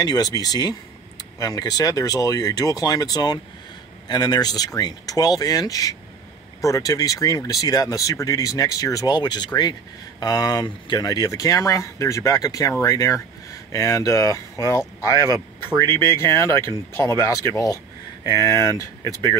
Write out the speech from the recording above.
And USB-C. And like I said, there's all your dual climate zone. And then there's the screen. 12-inch productivity screen. We're going to see that in the Super Duties next year as well, which is great. Get an idea of the camera. There's your backup camera right there. And, well, I have a pretty big hand. I can palm a basketball, and it's bigger.